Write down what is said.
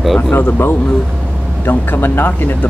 I felt the boat move. Don't come a knocking if the